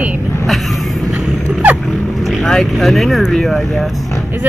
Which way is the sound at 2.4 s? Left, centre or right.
Centre.